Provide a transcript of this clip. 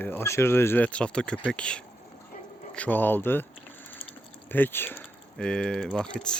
Aşırı derecede etrafta köpek çoğaldı. Pek vakit.